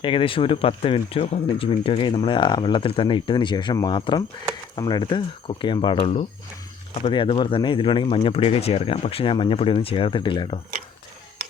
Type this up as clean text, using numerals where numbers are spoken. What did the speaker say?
ഏകദേശം ഒരു 10 മിനിറ്റോ 15 മിനിറ്റോ ഒക്കെ നമ്മൾ ആ വെള്ളത്തിൽ തന്നെ ഇട്ടതിന് ശേഷം മാത്രം നമ്മളെടുത്ത് കുക്ക് ചെയ്യാൻ പാടുള്ളൂ. അപ്പോൾ അതുപോലെ തന്നെ ഇതിൽ വേണമെങ്കിൽ മഞ്ഞപ്പൊടിയൊക്കെ ചേർക്കാം. പക്ഷേ ഞാൻ മഞ്ഞപ്പൊടിയൊന്നും ചേർത്തിട്ടില്ല കേട്ടോ.